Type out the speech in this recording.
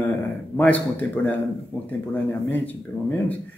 Mais contemporaneamente, pelo menos,